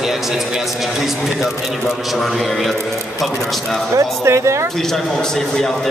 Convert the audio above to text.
The exits, we ask that you please pick up any rubbish around your area, helping our staff. Good, stay there. Please drive home safely out there.